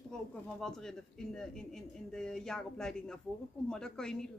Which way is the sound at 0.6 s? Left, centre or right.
Centre.